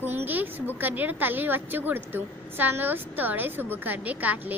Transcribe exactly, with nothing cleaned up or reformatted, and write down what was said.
കുങ്കി സുബുക്കരടിയുടെ തലയിൽ വച്ചു കൊടുത്തു. സന്തോഷത്തോടെ സുബുക്കരടി കാട്ടിലേക്ക്.